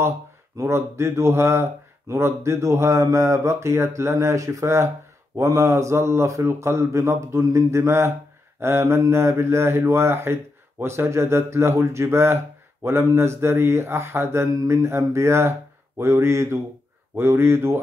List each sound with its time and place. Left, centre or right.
0.6 s speech: right